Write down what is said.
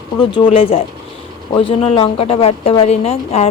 পুরো জ্বলে যায়, ওই জন্য লঙ্কাটা বাটতে পারি না। আর।